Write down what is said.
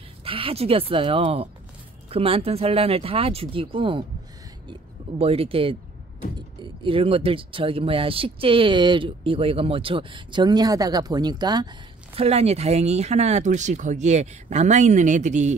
다 죽였어요. 그 많던 설란을 다 죽이고 뭐 이렇게 이런 것들 저기 뭐야 식재 이거 뭐 정리하다가 보니까 설란이 다행히 하나 둘씩 거기에 남아있는 애들이.